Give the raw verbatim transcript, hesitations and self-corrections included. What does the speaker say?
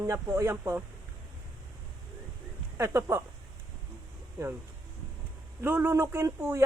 Niya po, ayan po. Ito po. Yan. Lulunukin po.